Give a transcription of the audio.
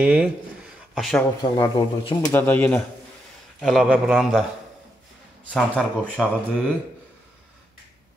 Aşağı otaqlarda olduğu kimi burada da yenə əlavə buranın da sanitar qovşağıdır.